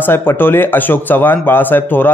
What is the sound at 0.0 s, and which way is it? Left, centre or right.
A man's voice, left.